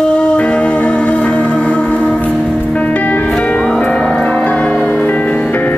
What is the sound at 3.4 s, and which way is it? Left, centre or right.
Music, left.